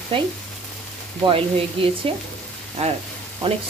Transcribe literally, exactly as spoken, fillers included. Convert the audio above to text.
তাই বয়েল হয়ে গিয়েছে আর অনেক।